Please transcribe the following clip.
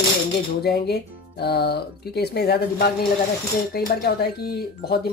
ये एंगेज हो जाएंगे, क्योंकि इसमें ज़्यादा दिमाग नहीं लगाना, क्योंकि कई बार क्या होता है कि बहुत।